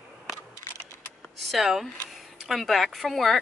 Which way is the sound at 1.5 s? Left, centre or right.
Centre.